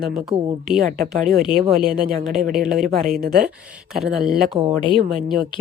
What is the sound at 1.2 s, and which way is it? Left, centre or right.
Speech, right.